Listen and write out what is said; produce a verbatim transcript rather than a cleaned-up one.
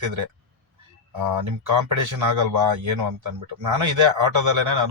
ನಿಮ್ ಕಾಂಪಿಟೇಷನ್ ಆಗಲ್ವಾ ಏನು ಅಂತ ಅಂದ್ಬಿಟ್ಟು. ನಾನು ಇದೇ ಆಟೋದಲ್ಲೇನೆ ನಾನು.